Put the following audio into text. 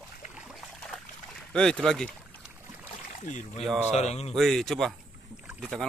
Itu lagi. Ih, lumayan besar yang ini. Wih, coba di tangan.